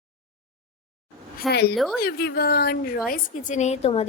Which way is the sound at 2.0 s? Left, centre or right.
Left.